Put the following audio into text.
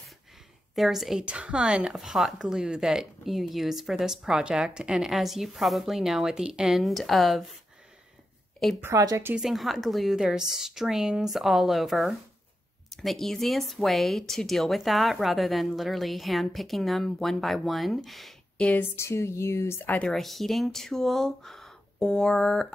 There's a ton of hot glue that you use for this project, and as you probably know, at the end of a project using hot glue, there's strings all over. The easiest way to deal with that, rather than literally hand picking them one by one, is to use either a heating tool or